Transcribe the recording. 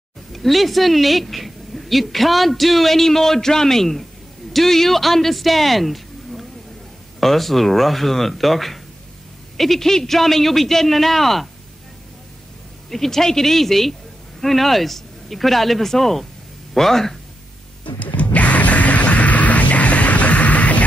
Listen, Nick, you can't do any more drumming. Do you understand? Oh, that's a little rough, isn't it, Doc? If you keep drumming, you'll be dead in an hour. If you take it easy, who knows? You could outlive us all. What?